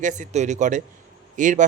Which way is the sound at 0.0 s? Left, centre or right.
Right.